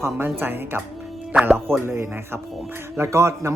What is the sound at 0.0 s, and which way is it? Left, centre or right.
Speech, right.